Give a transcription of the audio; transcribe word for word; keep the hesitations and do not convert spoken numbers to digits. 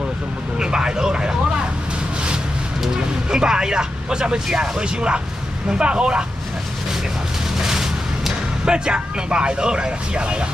两百就好来啦，两百啦，我啥欲食啦，回收啦，两百块啦，欲食两百就好来啦，食来啦。